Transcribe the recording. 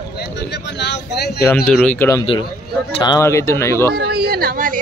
ఇక్కడ అమ్ముతుర్రు, ఇక్కడ అమ్ముతుర్రు. చాలా వరకు అయితే ఉన్నాయి. ఇగో.